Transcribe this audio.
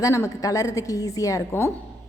தான் நமக்கு கலர்றதுக்கு ஈஸியாக இருக்கும்.